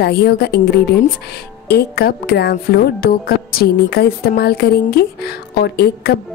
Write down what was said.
चाहिए होगा ingredients, 1 cup gram flour, 2 cup चीनी का इस्तेमाल करेंगे और 1 कप।